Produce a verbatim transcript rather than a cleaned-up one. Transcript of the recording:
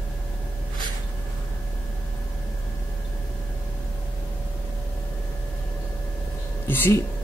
You see?